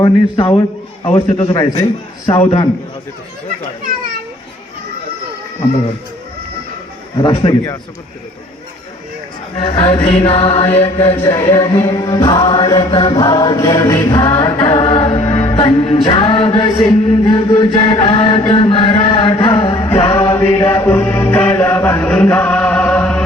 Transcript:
सर्वांनी सावध अवस्थेतच राहायचंय, सावधान. थांबा जरा. राष्ट्रगीत. अधिनायक जय हे भारत भाग्य विधाता. पंजाब सिंध गुजरात मराठा द्राविड उत्कल बंगा.